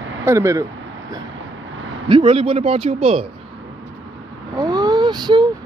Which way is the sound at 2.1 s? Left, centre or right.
Right.